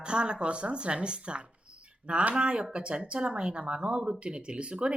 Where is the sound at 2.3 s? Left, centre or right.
Right.